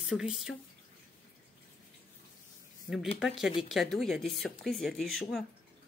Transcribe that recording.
Solutions. N'oublie pas qu'il y a des cadeaux, il y a des surprises, il y a des joies.